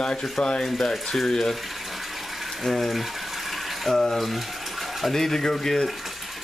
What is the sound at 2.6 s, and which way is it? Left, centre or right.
Speech, centre.